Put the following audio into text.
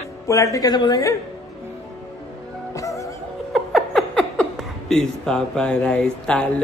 Politely कैसे बोलेंगे?